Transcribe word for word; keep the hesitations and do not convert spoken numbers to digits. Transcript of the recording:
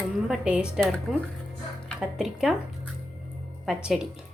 ரொம்ப டேஸ்ட்டாக இருக்கும் கத்திரிக்காய் பச்சடி.